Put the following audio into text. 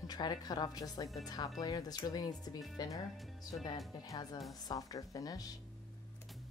And try to cut off just like the top layer. This really needs to be thinner so that it has a softer finish.